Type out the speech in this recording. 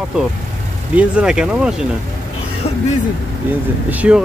Motor. Benzin ekan mashina. Benzin. Benzin. Ishi yo'q.